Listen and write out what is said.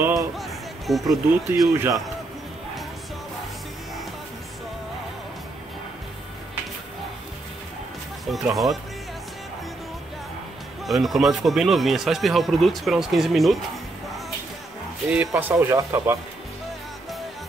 Com o produto e o jato. Outra roda. Tá vendo? O cromado ficou bem novinho. É só espirrar o produto, esperar uns 15 minutos e passar o jato, acabar.